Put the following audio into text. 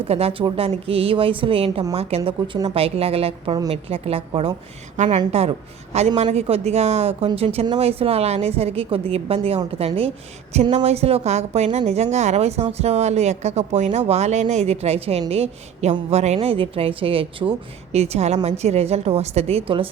కదా చూడడానికి, ఈ వయసులో ఏంటమ్మా కింద కూర్చున్న పైకి లేగలేకపోవడం, మెట్లు ఎక్కలేకపోవడం అని అంటారు. అది మనకి కొద్దిగా కొంచెం చిన్న వయసులో అలా అనేసరికి కొద్దిగా ఇబ్బందిగా ఉంటుందండి. చిన్న వయసులో కాకపోయినా నిజంగా 60 సంవత్సరాలు ఎక్కకపోయినా వాళ్ళైనా ఇది ట్రై చేయండి. ఎవరైనా ఇది ట్రై చేయొచ్చు. ఇది చాలా మంచి రిజల్ట్ వస్తుంది. తులసి.